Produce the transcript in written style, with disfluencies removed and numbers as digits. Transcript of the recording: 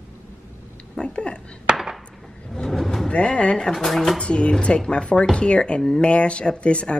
Like that. Then I'm going to take my fork here and mash up this